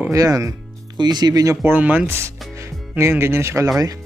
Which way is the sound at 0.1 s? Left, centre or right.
Right.